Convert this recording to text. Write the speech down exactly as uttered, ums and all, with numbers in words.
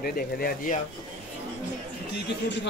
دیکھدے آ جی آپ۔ کی کی فروٹ دکھا۔